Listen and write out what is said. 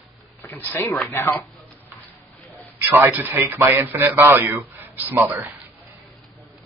Like insane right now. Try to take my infinite value, Smother.